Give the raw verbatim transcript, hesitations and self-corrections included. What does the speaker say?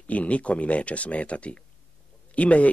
i niko mi neće smetati. Ime je.